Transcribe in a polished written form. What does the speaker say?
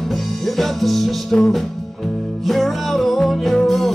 You got the system, you're out on your own.